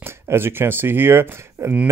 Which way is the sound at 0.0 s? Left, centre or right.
Right.